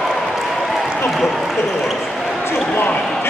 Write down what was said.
Number 4, Juwan.